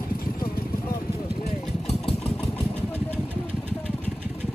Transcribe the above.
(no speech)